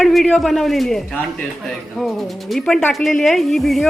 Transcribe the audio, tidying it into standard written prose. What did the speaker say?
पण व्हिडिओ बनवलेली आहे. छान टेस्ट आहे एकदम. हो, ही पण टाकलेली आहे ही व्हिडिओ.